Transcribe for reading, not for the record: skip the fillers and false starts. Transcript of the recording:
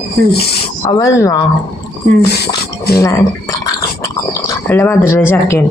അവ തിന്നോ? നല്ല മധുര ചക്കയുണ്ട്.